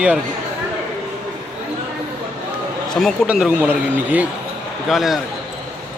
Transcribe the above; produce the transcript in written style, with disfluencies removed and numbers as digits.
இருக்குது. செம்ம கூட்டம் இருக்கும் போல இருக்குது இன்றைக்கி. ஜாலியாக தான் இருக்குது.